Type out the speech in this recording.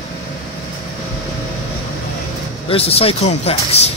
There's the cyclone packs.